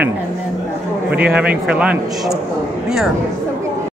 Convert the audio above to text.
What are you having for lunch? Beer.